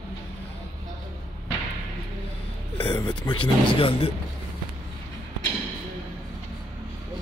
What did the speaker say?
Evet, makinemiz geldi.